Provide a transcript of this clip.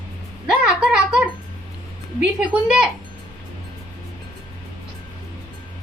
ना आकर आकर बी फेकून दे.